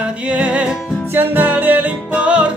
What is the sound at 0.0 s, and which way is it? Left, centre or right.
Music, centre.